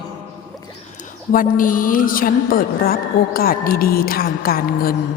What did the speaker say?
วันนี้ฉันเปิดรับโอกาสดีๆ ทางการเงิน